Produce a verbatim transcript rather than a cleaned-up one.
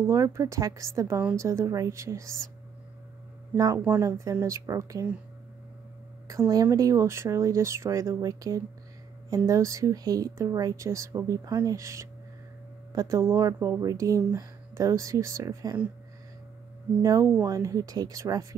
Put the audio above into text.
The Lord protects the bones of the righteous. Not one of them is broken. Calamity will surely destroy the wicked, and those who hate the righteous will be punished. But the Lord will redeem those who serve him. No one who takes refuge